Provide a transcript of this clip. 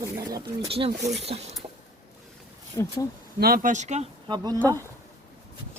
Bunları bunun içine mi koysam? Ne başka? Ha bunlar.